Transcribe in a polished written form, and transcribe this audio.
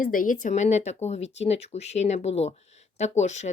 Здається, в мене такого відтіночку ще й не було. Також.